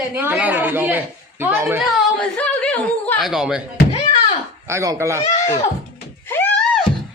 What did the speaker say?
ကလားဆိုဒီကောင်ပဲဒီကောင်ပဲ ဟောမစားခဲ့ဘူးကွာ အဲ့ကောင်ပဲ ဟဲ့ အဲ့ကောင်ကလား။ ဟဲ့။